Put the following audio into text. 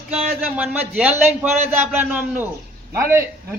કરે છે, મનમાં ઝેર લઈને ફરે છે આપણા નામનું. ના નહીં.